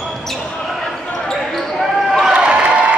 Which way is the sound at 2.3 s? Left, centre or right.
Right.